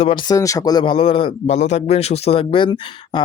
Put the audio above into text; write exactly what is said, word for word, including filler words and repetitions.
পারছেন। সকলে ভালো ভালো থাকবেন, সুস্থ থাকবেন।